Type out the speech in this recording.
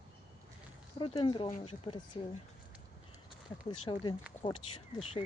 Рододендрони вже перецвіли. Так, лише один корч лишився.